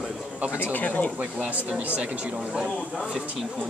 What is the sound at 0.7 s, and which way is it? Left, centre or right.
Speech, left.